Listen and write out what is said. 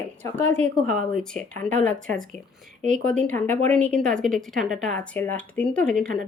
সকাল থেকে খুব হাওয়া বইছে, ঠান্ডাও লাগছে আজকে। এই কদিন ঠান্ডা পড়েনি, কিন্তু আজকে দেখছি ঠান্ডাটা আছে। লাস্ট দিন তো, সেদিন ঠান্ডা।